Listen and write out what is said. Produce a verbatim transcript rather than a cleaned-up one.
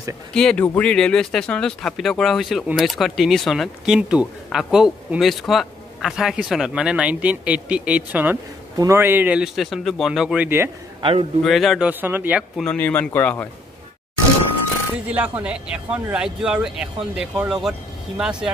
কি এই ধুবুৰী ৰেলৱে ষ্টেচনটো স্থাপিত কৰা হৈছিল ঊনৈছশ তিনি চনত, কিন্তু আকৌ ঊনৈছশ আঠাশী চনত, মানে nineteen eighty eight চনত পুনৰ এই ৰেল ষ্টেচনটো বন্ধ কৰি দিয়ে আৰু দুহেজাৰ দহ চনত ইয়াক পুনৰ নিৰ্মাণ কৰা হয়। ধুবুৰী জিলাখনে এখন ৰাজ্য আৰু এখন দেশৰ লগত সীমা শ্বেয়াৰ।